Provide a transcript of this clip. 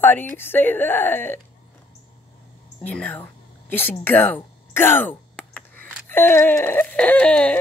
How do you say that? You know, just go. Go!